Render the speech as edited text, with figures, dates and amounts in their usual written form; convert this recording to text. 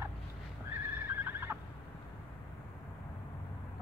(no speech)